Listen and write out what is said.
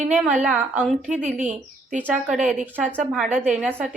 तिने मला अंगठी दिली. तिच्याकडे रिक्षाचं भाडं देण्यासाठी.